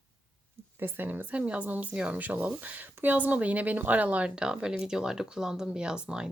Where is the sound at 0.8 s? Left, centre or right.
Right.